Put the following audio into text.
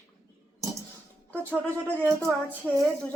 তো ছোট ছোট যেহেতু আছে।